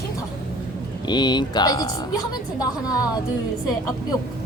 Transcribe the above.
킹카. 인까. 나 이제 준비하면 된다. 하나, 둘, 셋, 앞벽.